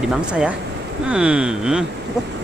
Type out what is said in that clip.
Dimangsa ya.